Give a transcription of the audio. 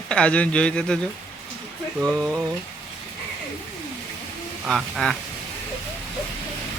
આજુ જોઈ તે તો જો. તો આ.